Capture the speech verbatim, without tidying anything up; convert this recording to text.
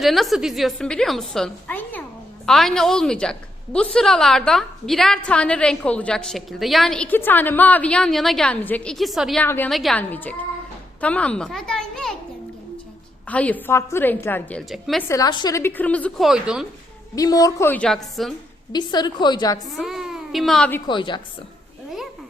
Nasıl diziyorsun biliyor musun? Aynı olmalı. Aynı olmayacak. Bu sıralarda birer tane renk olacak şekilde. Yani iki tane mavi yan yana gelmeyecek. İki sarı yan yana gelmeyecek. Tamam mı? Sadece aynı renkler mi gelecek? Hayır, farklı renkler gelecek. Mesela şöyle bir kırmızı koydun, bir mor koyacaksın, bir sarı koyacaksın, bir mavi koyacaksın. Öyle mi?